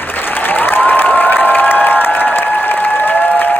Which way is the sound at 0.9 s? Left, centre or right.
Left.